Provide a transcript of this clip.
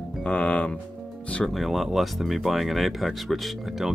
Certainly a lot less than me buying an Apex, which I don't